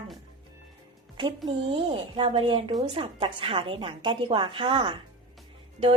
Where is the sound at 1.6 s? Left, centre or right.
Right.